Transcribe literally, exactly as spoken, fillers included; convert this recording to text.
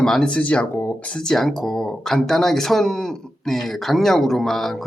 많이 쓰지 않고 쓰지 않고 간단하게 선의 강약으로만.